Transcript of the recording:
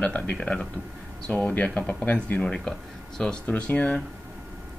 Dah tak ada kat dalam tu. So dia akan paparkan zero record. So seterusnya.